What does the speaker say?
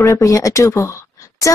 ရဘုရင်အတုဖို့။